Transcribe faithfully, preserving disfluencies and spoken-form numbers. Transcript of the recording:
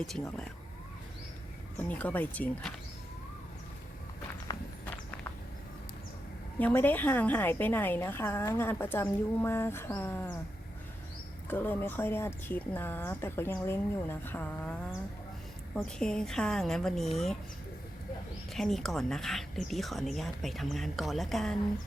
จริงออกแล้ว ต้นนี้ก็ใบจริงค่ะ ยังไม่ได้ห่างหายไปไหนนะคะ งานประจำยุ่งมากค่ะ ก็เลยไม่ค่อยได้อัดคลิปนะ แต่ก็ยังเล่นอยู่นะคะ โอเคค่ะ งั้นวันนี้ แค่นี้ก่อนนะคะเดี๋ยวดีขออนุญาตไปทำงานก่อนละกัน